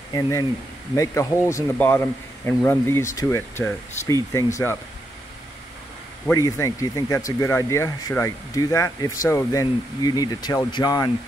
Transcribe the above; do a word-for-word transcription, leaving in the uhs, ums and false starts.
and then make the holes in the bottom and run these to it to speed things up. What do you think? Do you think that's a good idea? Should I do that? If so, then you need to tell John.